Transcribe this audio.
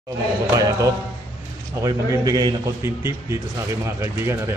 Mga kababayan ko, ako'y magbibigay ng konting tip dito sa aking mga kaibigan.